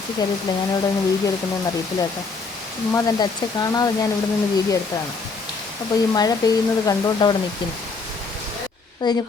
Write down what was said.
എനിക്കറിയത്തില്ല ഞാനിവിടെ നിന്ന് വീഡിയോ എടുക്കുന്നതെന്ന് അറിയത്തില്ല കേട്ടോ. ചുമ്മാ എന്റെ അച്ഛൻ കാണാതെ ഞാൻ ഇവിടെ നിന്ന് വീഡിയോ എടുത്തതാണ്. അപ്പോൾ ഈ മഴ പെയ്യുന്നത് കണ്ടുകൊണ്ട് അവിടെ നിൽക്കുന്നു. അത് കഴിഞ്ഞ്.